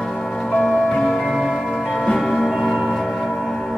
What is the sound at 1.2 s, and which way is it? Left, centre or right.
Music, centre.